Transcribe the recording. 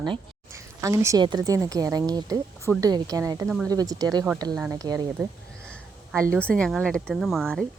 അങ്ങനെ ക്ഷേത്രത്തിൽ നിന്നൊക്കെ ഇറങ്ങിയിട്ട് ഫുഡ് കഴിക്കാനായിട്ട് നമ്മളൊരു വെജിറ്റേറിയൻ ഹോട്ടലിലാണ് കയറിയത്. അല്ലൂസ് ഞങ്ങളടുത്തുനിന്ന് മാറി.